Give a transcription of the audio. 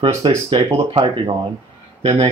First they staple the piping on, then they